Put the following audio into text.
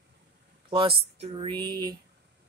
Plus 3.